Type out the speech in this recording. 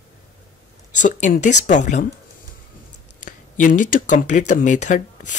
So in this problem, you need to complete the method.